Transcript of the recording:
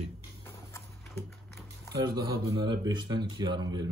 Əjdaha dönərə 5-dən 2,5 vermişəm.